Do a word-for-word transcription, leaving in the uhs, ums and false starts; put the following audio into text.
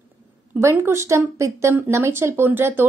வெண்குஷ்டம், பித்தம், நமைச்சல் போன்ற தோல்.